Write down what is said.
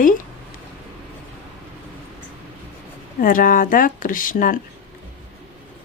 Radhakrishnan.